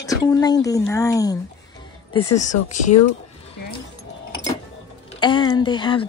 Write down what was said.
$2.99. This is so cute. And they have